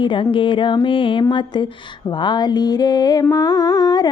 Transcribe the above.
રંગે રમે મત વાલી રે મા.